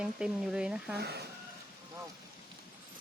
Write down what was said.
ยังเต็มอยู่เลยนะคะ